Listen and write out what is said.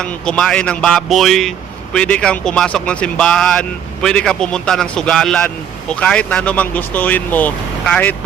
Kumain ng baboy, pwede kang pumasok ng simbahan, pwede kang pumunta ng sugalan, o kahit na ano mang gustuhin mo, kahit.